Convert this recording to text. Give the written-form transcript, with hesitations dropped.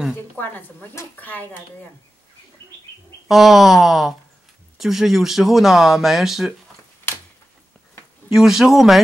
已经关了，怎么又开了这样？哦，就是有时候呢，门是，有时候门。